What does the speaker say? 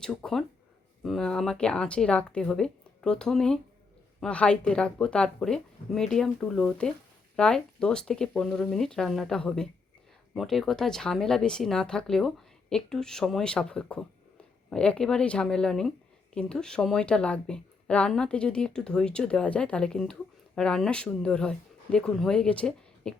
কিছুক্ষণ আমাকে আঁচে রাখতে হবে। প্রথমে হাইতে রাখবো, তারপরে মিডিয়াম টু লোতে প্রায় 10 থেকে 15 মিনিট রান্নাটা হবে। মোটের কথা ঝামেলা বেশি না থাকলেও একটু সময় সাপেক্ষ, একেবারেই ঝামেলা নেই, কিন্তু সময়টা লাগবে। রান্নাতে যদি একটু ধৈর্য দেওয়া যায় তাহলে কিন্তু রান্না সুন্দর হয়। দেখুন হয়ে গেছে।